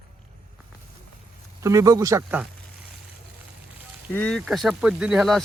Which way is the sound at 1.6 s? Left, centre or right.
Centre.